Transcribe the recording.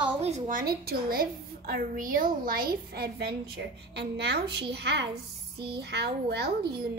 Always wanted to live a real life adventure, and now she has. See how well you